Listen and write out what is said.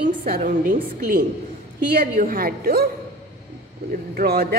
Surroundings clean. Here you had to draw the